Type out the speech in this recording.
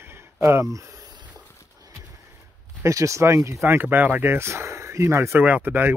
It's just things you think about, I guess, you know, throughout the day.